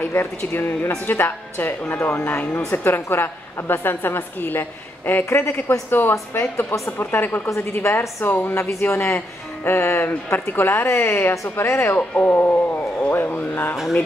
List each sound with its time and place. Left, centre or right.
0.0 s a woman's voice: left
5.3 s a man's voice: left
5.9 s a woman's voice: left
6.3 s a man's voice: left
6.9 s a woman's voice: left
7.8 s a woman's voice: left
8.5 s speech: left
8.8 s a man's voice: left
11.9 s speech: left